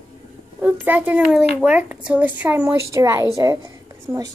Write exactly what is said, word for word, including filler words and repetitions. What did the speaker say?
Oops, that didn't really work. So let's try moisturizer, because moisturizer.